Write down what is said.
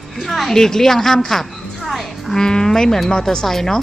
ใช่ หลีกเลี่ยงห้ามขับ ใช่ค่ะ อืมไม่เหมือนมอเตอร์ไซค์เนาะ